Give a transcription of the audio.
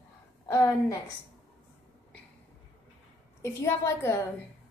Next. If you have like a